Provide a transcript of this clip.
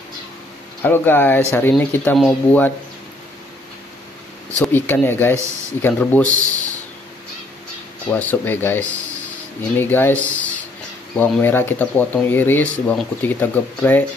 Halo guys, hari ini kita mau buat sup ikan ya guys, ikan rebus kuah sup ya guys. Ini guys, bawang merah kita potong iris, bawang putih kita geprek.